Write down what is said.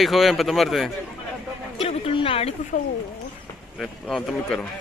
Hijo, ven para tomarte. Quiero McDonald's, por favor. No, está muy caro.